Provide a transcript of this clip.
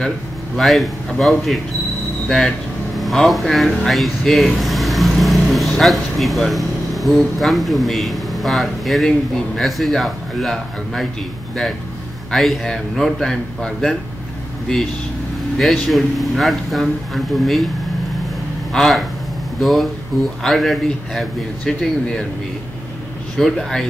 While about it, that how can I say to such people who come to me for hearing the message of Allah Almighty that I have no time for them, they should not come unto me, or those who already have been sitting near me, should I